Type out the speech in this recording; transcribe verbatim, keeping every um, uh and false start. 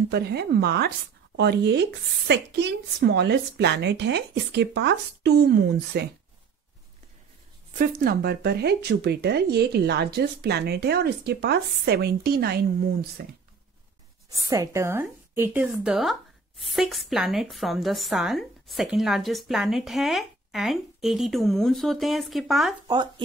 पर है मार्स और ये एक second smallest planet है, इसके पास टू मून्स हैं। फिफ्थ नंबर पर है जुपिटर, ये एक लार्जेस्ट प्लैनेट है और इसके पास seventy nine moons हैं। Saturn, it is the six planet from the sun, second largest planet है and eighty two moons होते हैं इसके पास और।